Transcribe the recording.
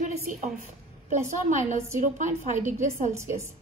Accuracy of plus or minus 0.5 degrees Celsius.